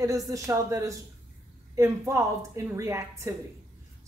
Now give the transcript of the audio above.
It is the shell that is involved in reactivity.